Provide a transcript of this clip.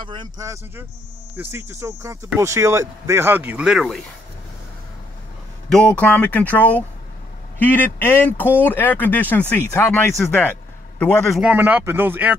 And passenger. The seats are so comfortable, Sheila, they hug you, literally. Dual climate control, heated and cooled air-conditioned seats. How nice is that? The weather's warming up and those air